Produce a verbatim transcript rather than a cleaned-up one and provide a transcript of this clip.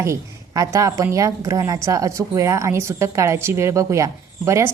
आहे. आता आपण या ग्रहणाचा अचूक वेळा आणि सूतक काळाची वेळ बघूया. बऱ्याच.